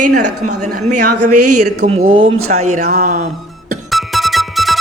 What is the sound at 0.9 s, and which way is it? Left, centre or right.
Speech, right.